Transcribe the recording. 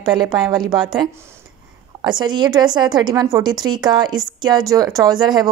पहले पाएँ वाली बात है। अच्छा जी, ये ड्रेस है 3143 का। इसका जो ट्राउज़र है वो।